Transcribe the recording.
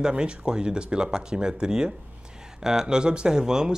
Devidamente corrigidas pela paquimetria, nós observamos